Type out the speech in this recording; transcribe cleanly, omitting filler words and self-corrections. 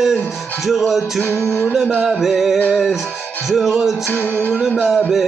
Je retourne ma veste, je retourne ma veste.